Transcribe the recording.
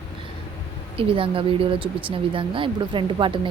ఈ విధంగా వీడియోలో చూపించిన విధంగా ఇప్పుడు ఫ్రంట్ పార్ట్.